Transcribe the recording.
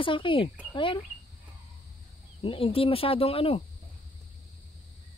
Sa akin. Ayan. Hindi masyadong ano.